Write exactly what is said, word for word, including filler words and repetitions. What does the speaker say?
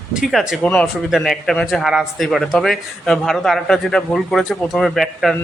ঠিক আছে, কোনো অসুবিধা নেই, একটা ম্যাচে হার আসতেই পারে। তবে ভারত আরেকটা যেটা ভুল করেছে, প্রথমে ব্যাটটা।